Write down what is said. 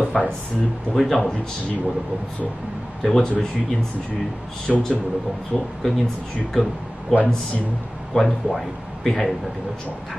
反思不会让我去质疑我的工作，对，我只会去因此去修正我的工作，更因此去更关心关怀被害人那边的状态。